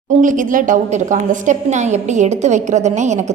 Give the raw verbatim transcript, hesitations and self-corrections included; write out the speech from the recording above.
உங்களுக்கு இதில் டவுட் இருக்கா? அந்த ஸ்டெப் நான் எப்படி எடுத்து வைக்கிறதுன்னு எனக்கு.